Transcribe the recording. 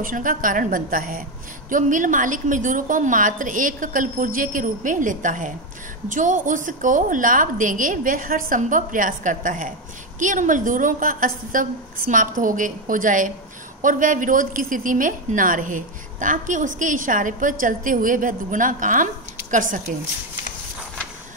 शोषण का कारण बनता है। जो मिल मालिक मजदूरों को मात्र एक कलपुर्जे के रूप में लेता है, जो उसको लाभ देंगे वह हर संभव प्रयास करता है कि उन मजदूरों का अस्तित्व समाप्त हो जाए और वह विरोध की स्थिति में ना रहे, ताकि उसके इशारे पर चलते हुए वह दुगना काम कर सके।